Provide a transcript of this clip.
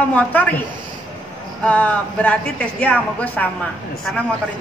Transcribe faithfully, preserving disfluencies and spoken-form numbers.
Motor uh, berarti tes dia sama gue sama, karena motor itu.